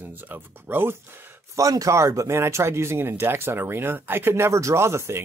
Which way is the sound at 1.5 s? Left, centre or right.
Right.